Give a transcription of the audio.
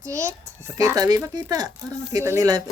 Pakita, bi, pakita. Para makita nila.